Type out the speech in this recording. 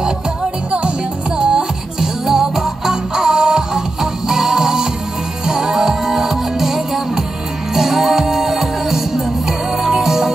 버릴 거면서 질러봐. 네가 싫다, 내가 밉다. 넌 그런 게.